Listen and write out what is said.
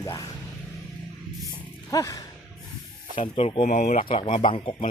Ha. Santol ko mamulaklak mga Bangkok.